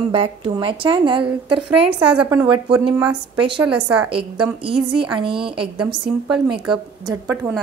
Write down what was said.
Back to my channel. तर friends, आज आपण वटपौर्णिमा स्पेशल असा एकदम इझी आणि एकदम सिम्पल मेकअप झटपट होणार.